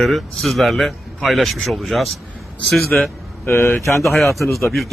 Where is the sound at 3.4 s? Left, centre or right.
Left.